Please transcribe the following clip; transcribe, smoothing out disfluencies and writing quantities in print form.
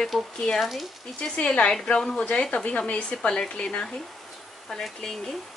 Cook किया है। नीचे से लाइट ब्राउन हो जाए तभी हमें इसे पलट लेना है। पलट लेंगे।